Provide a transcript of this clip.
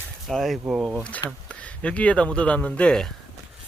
아이고 참, 여기에다 묻어놨는데.